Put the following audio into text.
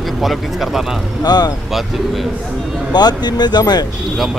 Politics करता ना। हाँ। बातचीत में। बातचीत में दम है। दम।